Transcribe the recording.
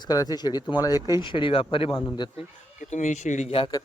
करायची शेळी. तुम्हाला एकही शेळी व्यापारी बांधून देत नाही की तुम्ही ही शेळी घ्या का.